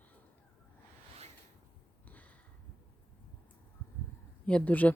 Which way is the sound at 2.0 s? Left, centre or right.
Left.